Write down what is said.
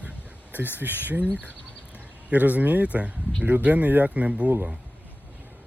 Ти священник? І розумієте, людини як не було.